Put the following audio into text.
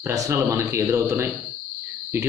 ప్రశ్నలు మనకి ఎదురవుతున్నాయి.